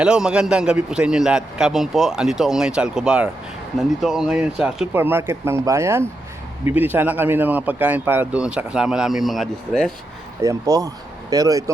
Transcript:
Hello, magandang gabi po sa inyo lahat. Kabong po, andito ako ngayon sa Al Khobar. Nandito ako ngayon sa supermarket ng bayan. Bibili sana kami ng mga pagkain para doon sa kasama namin mga distress. Ayan po. Pero ito